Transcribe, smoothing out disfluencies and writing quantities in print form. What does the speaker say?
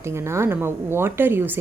பார்த்திங்கன்னா நம்ம water usage.